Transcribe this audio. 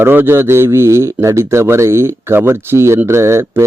சரோஜாதேவி நடித்தவரை கவர்ச்சி என்ற